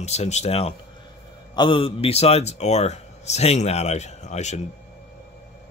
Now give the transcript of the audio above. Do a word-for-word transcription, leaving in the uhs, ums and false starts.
Cinched down. Other besides, or saying that, I, I should.